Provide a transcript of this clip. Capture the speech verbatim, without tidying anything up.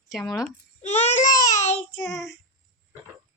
त्यामुळं. मला यायचं.